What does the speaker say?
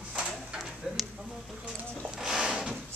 Then you come up with a.